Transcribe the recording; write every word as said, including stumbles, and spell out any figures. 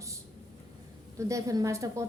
তো দেখেন মাছটা কত।